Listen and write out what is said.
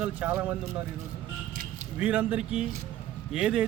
చాలామంది ఉన్నారు ఈరోజు. వీరందరికీ ఏదైతే